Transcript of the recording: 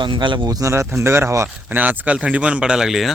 अंगाला पोहोचणारा थंडगार हवा आणि आजकाल थंडी पण पडायला लागली आहे ना.